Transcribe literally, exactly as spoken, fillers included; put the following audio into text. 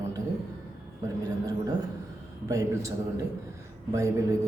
ఉంటుంది. మరి మీరందరూ కూడా బైబిల్ చదవండి. బైబిల్ ఇది.